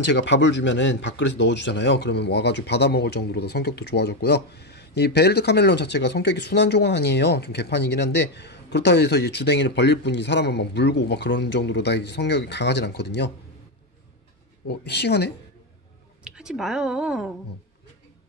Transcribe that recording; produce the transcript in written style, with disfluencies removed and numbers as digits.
제가 밥을 주면은 밥그릇에 넣어주잖아요. 그러면 와가지고 받아 먹을 정도로 더 성격도 좋아졌고요. 이 veiled 카멜레온 자체가 성격이 순한 종은 아니에요. 좀 개판이긴 한데 그렇다고 해서 이제 주댕이를 벌릴 뿐이 사람을 막 물고 막 그런 정도로 다 성격이 강하진 않거든요. 싱하네? 하지 마요.